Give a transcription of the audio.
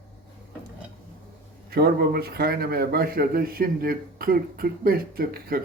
Çorbamız kaynamaya başladı. Şimdi 40-45 dakika.